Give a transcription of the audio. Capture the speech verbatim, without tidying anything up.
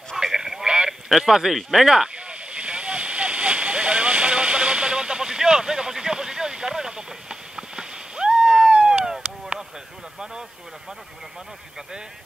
Es fácil, venga. Venga, levanta, levanta, levanta, levanta, posición. Venga, posición, posición y carrera a tope. Bueno, muy bueno, muy bueno, Ángel. Sube las manos, sube las manos, sube las manos, siéntate.